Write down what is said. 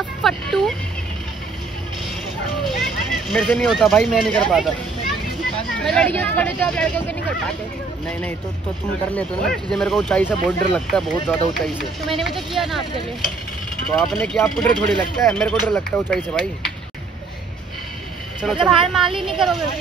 फट्टू। मेरे से नहीं होता भाई, मैं नहीं कर पाता। मैं लड़कियों को कर लेती हूँ, आप लड़कियों के नहीं कर पाते। नहीं नहीं, तो तुम कर लेते हो ना सब चीज़ें। मेरे को ऊंचाई से बहुत डर लगता है, बहुत ज़्यादा ऊंचाई से। तो मैंने भी तो किया ना आपके लिए। तो आपने क्या, आपको डर थोड़ी लगता है, मेरे को डर लगता है ऊंचाई से भाई। चलो चलते। मतलब हार मान ली नहीं करोगे?